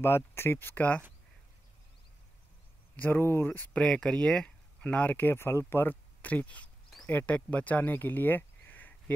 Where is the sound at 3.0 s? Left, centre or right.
Left.